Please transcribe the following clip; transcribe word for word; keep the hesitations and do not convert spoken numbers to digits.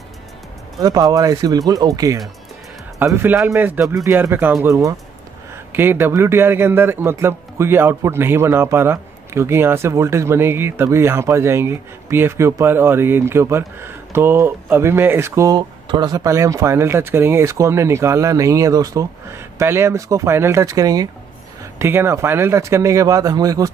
तो power IC बिल्कुल okay है। अभी फ़िलहाल मैं इस W T R पे काम करूँगा कि W T R के अंदर मतलब कोई आउटपुट नहीं बना पा रहा, क्योंकि यहाँ से वोल्टेज बनेगी तभी यहाँ पर जाएंगे पी एफ के ऊपर और ये इनके ऊपर। तो अभी मैं इसको थोड़ा सा पहले हम फाइनल टच करेंगे, इसको हमने निकालना नहीं है दोस्तों, पहले हम इसको फाइनल टच करेंगे, ठीक है ना। फाइनल टच करने के बाद हम कुछ।